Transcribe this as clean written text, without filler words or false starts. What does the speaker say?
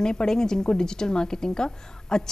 पड़ेंगे जिनको digital marketing का अच्छा।